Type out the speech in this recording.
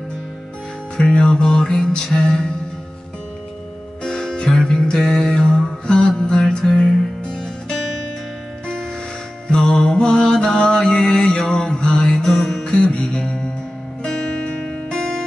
풀려버린 채 결빙되어 간 날들, 너와 나의 영하의 눈금이.